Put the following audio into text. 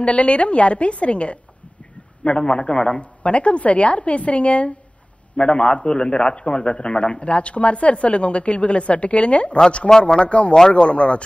நல்ல நேரம், யார் பேசுறீங்க? மேடம் வணக்கம் மேடம். வணக்கம் சார், யார் பேசுறீங்க? மேடம் ஆத்தூர்ல இருந்து ராஜ்குமார் பேசுறேன் மேடம். ராஜ்குமார் சார் சொல்லுங்க, உங்க கேள்விகளை சட்டு கேளுங்க. ராஜ்குமார் வணக்கம், வாழ்க வளமுடன்.